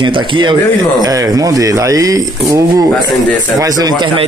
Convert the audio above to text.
Gente aqui é o meu irmão. É, o irmão dele. Aí Hugo vai ser o intermediário.